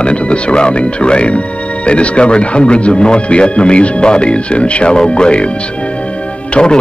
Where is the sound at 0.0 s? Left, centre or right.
Left.